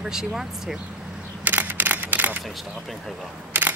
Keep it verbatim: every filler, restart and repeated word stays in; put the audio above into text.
She wants to. There's nothing stopping her, though.